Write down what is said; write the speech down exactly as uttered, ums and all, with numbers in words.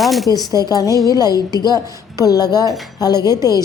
అనిపిస్తాయి. కానీ ఇవి లైట్గా పుల్లగా అలాగే టేస్ట్.